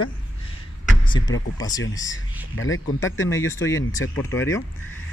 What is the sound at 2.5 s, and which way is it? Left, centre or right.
Speech, left.